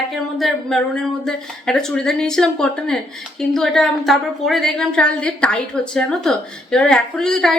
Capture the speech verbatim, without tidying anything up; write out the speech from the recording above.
ব্ল্যাকের মধ্যে মেরুনের মধ্যে একটা চুড়িদার নিয়েছিলাম কটনের, কিন্তু এটা আমি তারপর পরে দেখলাম ট্রায়াল দিয়ে টাইট হচ্ছে, জানো তো। এবার এখন যদি টাইট।